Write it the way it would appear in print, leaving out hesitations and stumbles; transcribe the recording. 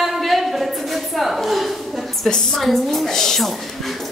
Good, but it's a good song. The school shop.